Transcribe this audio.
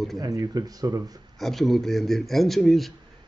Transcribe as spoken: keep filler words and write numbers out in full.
And you could sort of... Absolutely. And the answer is,